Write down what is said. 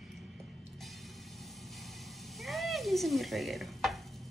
Ay, hice mi reguero.